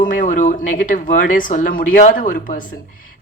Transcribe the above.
ஒரு நெகட்டிவ் வேர்டே சொல்ல முடியாத ஒரு பர்சன்.